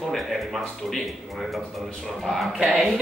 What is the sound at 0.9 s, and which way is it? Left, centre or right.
Speech, centre.